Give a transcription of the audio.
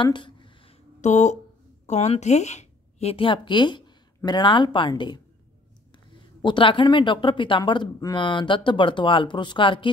तो कौन थे? ये थे आपके मृणाल पांडे। उत्तराखंड में डॉक्टर पीताम्बर दत्त बर्तवाल पुरस्कार की